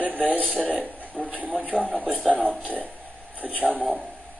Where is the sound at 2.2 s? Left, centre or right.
Left.